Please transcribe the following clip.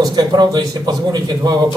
«Правда», если позволите, два вопроса.